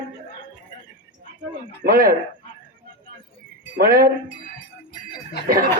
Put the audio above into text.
मळ्यात मळ्यात.